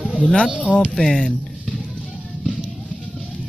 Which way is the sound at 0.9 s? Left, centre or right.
Centre.